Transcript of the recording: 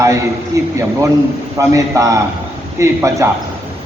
ที่เปี่ยมล้นพระเมตตาที่ประจักษ์